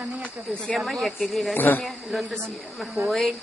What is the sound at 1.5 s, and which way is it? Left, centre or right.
Speech, left.